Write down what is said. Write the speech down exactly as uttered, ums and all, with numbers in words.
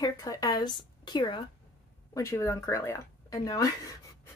Haircut as Kira when she was on Corellia, and now I